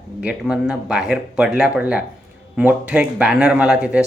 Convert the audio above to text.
गेटमधनं बाहेर पडल्या पडल्या मोठं एक बॅनर मला तिथे.